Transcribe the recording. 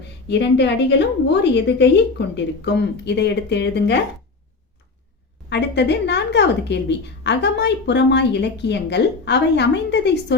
இரண்டு அடிகளும் ஓர் எதுகையை கொண்டிருக்கும். இதை எடுத்து எழுதுங்க. அடுத்தது நான்காவது கேள்வி. அகமாய் புறமாய் இலக்கியங்கள் அவை அமைந்ததை.